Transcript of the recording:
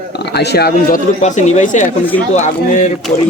আইসে আগুন যতটুকু পারছে নিভাইছে। এখন কিন্তু আগুনের পরিমাণ।